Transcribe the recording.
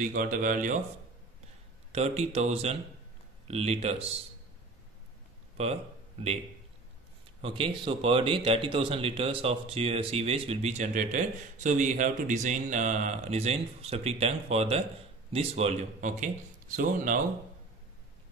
We got the value of 30,000 liters per day. Okay, so per day 30,000 liters of sewage will be generated. So we have to design septic tank for this volume. Okay, so now